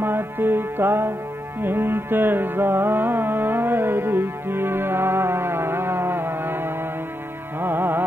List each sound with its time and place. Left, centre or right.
0.0 s music: right